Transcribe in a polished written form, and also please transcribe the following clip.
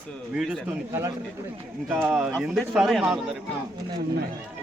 వీడియోస్తో. ఇంకా ఎందుకు సార్ మాకు?